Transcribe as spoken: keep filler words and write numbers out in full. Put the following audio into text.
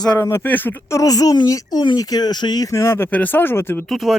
Зараз напишуть розумні умніки, що їх не треба пересаджувати. Тут.